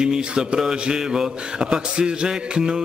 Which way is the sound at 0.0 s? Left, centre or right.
Centre.